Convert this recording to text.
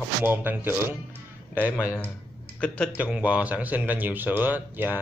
Hormone tăng trưởng để mà kích thích cho con bò sản sinh ra nhiều sữa và.